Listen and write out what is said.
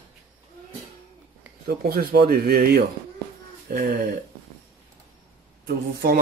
Então, como vocês podem ver aí, ó, eu vou formar.